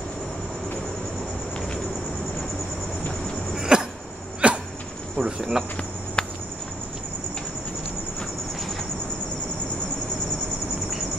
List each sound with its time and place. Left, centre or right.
3.5 s a sound: centre
5.1 s speech: centre
6.2 s cricket: left